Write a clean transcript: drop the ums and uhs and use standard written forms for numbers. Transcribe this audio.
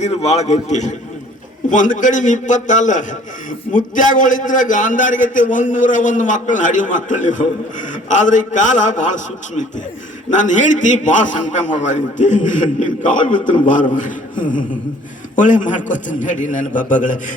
ಭಾಳ ಗಟ್ಟಿ. ಒಂದ್ ಕಡಿಮೆ 20 ಅಲ್ಲ, ಮುತ್ಯಾಗಳಿದ್ರ ಗಾಂಧಾರಿಗತಿ 101 ಮಕ್ಕಳನ್ನ ಹಡಿಯೋ ಮಕ್ಕಳು ನೀವು. ಆದ್ರೆ ಈ ಕಾಲ ಭಾಳ ಸೂಕ್ಷ್ಮ ಐತಿ. ನಾನು ಹೇಳ್ತಿ ಭಾಳ ಸಂಕಟ ಮಾಡಬಾರ್ದೈತಿ. ನೀನು ಕಾಲು ಬಿತ್ತನ ಬಾರ ಮಾಡಿ. ಒಳ್ಳೆ ಮಾಡ್ಕೋತೀನಿ ನಡಿ ನನ್ನ ಬಬ್ಬಗಳ.